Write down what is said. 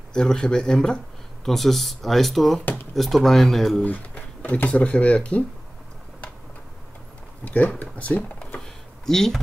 RGB hembra. Entonces a esto va en el XRGB aquí. Ok, así. Y